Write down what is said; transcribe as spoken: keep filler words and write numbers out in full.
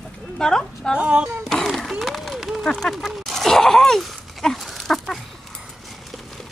দাঁড়াও দাঁড়াও।